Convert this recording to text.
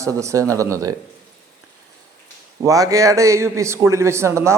സദസ്സ് നടന്നത്. വാകയാട് AUP സ്കൂളിൽ വെച്ച് നടന്ന.